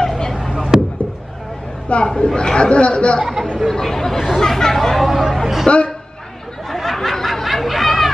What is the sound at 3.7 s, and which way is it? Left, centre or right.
Speech, centre.